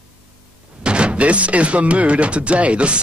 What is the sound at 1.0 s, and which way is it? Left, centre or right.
Music, right.